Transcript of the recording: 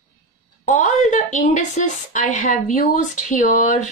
All the indices I have used here